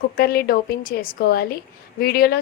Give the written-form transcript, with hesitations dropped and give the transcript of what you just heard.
Cooker lid open చేసుకోవాలి. వీడియోలో.